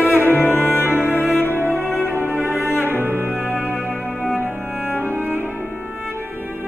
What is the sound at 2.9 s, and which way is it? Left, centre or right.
Music, right.